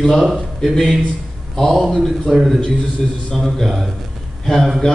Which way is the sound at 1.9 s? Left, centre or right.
Centre.